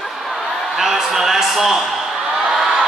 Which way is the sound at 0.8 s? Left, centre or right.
Centre.